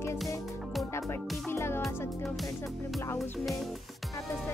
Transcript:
से गोटा पट्टी भी लगवा सकते हो फ्रेंड्स अपने ब्लाउज़ में। आप इस।